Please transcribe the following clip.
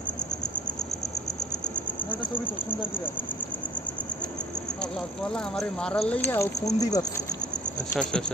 একটা ছবি তো সুন্দর করে। আল্লাহ আল্লাহ, আমারে মারার লাইগা ও ফোন দি পাচ্ছে। আচ্ছা।